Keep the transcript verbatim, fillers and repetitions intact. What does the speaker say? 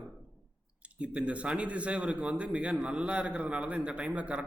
இப்போ இந்த சனி திசை இவருக்கு வந்து மிக நல்லா இருக்கிறதுனால தான் இந்த டைமில் கரெக்டாக.